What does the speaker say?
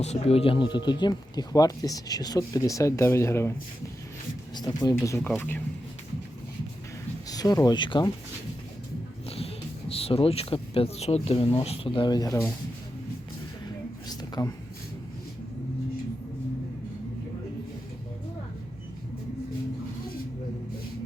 Собі одягнути тоді. Їх вартість 659 гривень. З такої безрукавки. Сорочка. Сорочка 599 гривень. Ось така.